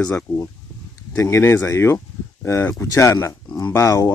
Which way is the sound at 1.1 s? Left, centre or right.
Left.